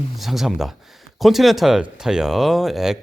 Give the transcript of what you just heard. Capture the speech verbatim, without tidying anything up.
상사입니다. 콘티넨탈 타이어.